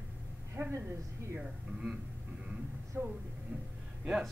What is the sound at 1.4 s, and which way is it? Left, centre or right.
Speech, centre.